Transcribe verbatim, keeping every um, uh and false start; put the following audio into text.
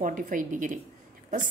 Forty five degree. இப்போ.